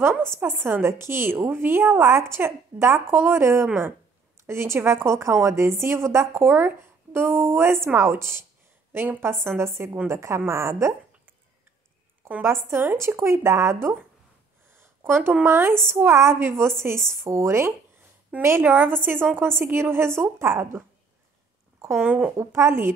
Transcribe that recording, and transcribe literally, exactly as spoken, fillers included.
Vamos passando aqui o Via Láctea da Colorama. A gente vai colocar um adesivo da cor do esmalte. Venho passando a segunda camada, com bastante cuidado. Quanto mais suave vocês forem, melhor vocês vão conseguir o resultado com o palito.